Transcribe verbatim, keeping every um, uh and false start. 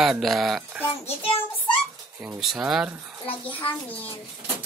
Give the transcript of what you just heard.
Ada Yang itu yang besar. Yang besar. Lagi hamil.